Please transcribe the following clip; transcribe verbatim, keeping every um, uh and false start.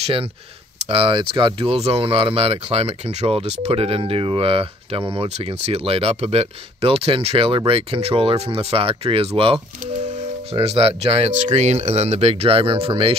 Uh, it's got dual zone automatic climate control. Just put it into uh, demo mode so you can see it light up a bit. Built-in trailer brake controller from the factory as well. So there's that giant screen and then the big driver information.